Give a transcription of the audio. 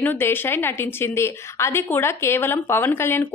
దేశాయ్ నటించింది. అది కూడా కేవలం పవన్ కళ్యాణ్.